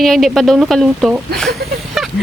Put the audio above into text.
Niya, hindi pa daw nakaluto.